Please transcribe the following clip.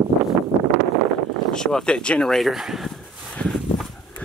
Show off that generator.